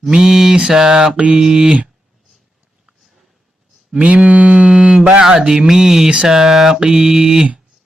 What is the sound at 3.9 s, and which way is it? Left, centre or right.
Mantra, centre.